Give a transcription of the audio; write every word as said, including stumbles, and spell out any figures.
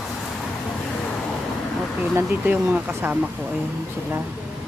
Okay, nandito yung mga kasama ko. Ayan sila.